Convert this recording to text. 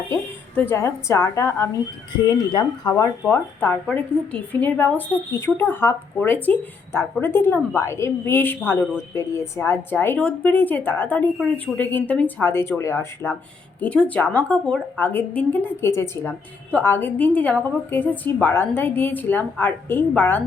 তো যাই হোক, চাটা আমি খেয়ে নিলাম। খাওয়ার পর তারপরে কিন্তু টিফিনের ব্যবস্থা কিছুটা হাফ করেছি। তারপরে দেখলাম বাইরে বেশ ভালো রোদ বেরিয়েছে, আর যাই রোদ বেরিয়েছে তাড়াতাড়ি করে ছুটে কিন্তু আমি ছাদে চলে আসলাম। কিছু জামা কাপড় আগের দিনকে না কেচেছিলাম, তো আগের দিন যে জামা কাপড় কেচেছি বারান্দায় দিয়েছিলাম, আর এই বারান্দা।